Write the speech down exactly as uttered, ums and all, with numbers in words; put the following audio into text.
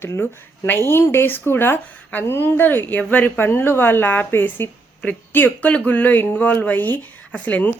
Nine days కూడా అందరూ ఎవరి పనులు వాళ్ళు ఆపేసి ప్రతి ఒక్కరు గుళ్ళో ఇన్వాల్వ్ అయ్యి అసలు ఎంత.